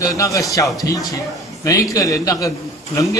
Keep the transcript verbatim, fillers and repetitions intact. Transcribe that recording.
的那个小提琴，每一个人那个能量。